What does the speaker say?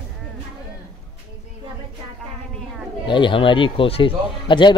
यही हमारी कोशिश। अच्छा।